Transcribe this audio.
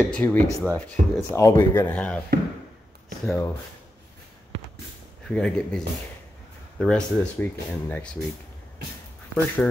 2 weeks left. It's all we're gonna have. So we gotta get busy the rest of this week and next week for sure.